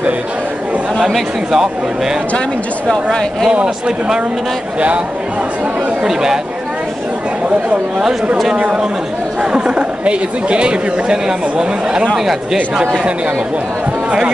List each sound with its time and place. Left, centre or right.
0.9 s chatter: centre
1.5 s speech: centre
2.9 s speech: centre
3.5 s speech: right
6.0 s speech: centre
9.4 s speech: right